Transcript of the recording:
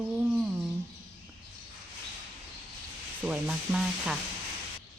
ง สวยมากๆค่ะ